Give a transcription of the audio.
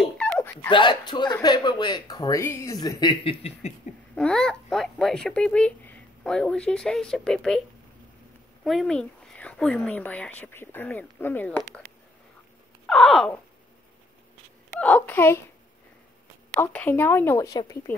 That toilet paper went crazy. What? What, Shabibi? What would you say, Shabibi? What do you mean? What do you mean by that, Shabibi? Let me look. Oh. Okay. Okay, now I know what Shabibi.